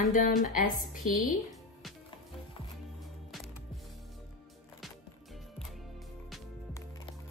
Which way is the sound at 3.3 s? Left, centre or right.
Centre.